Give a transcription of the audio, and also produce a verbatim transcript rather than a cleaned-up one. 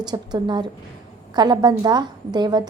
చెప్తున్నారు. కలబంద దేవత.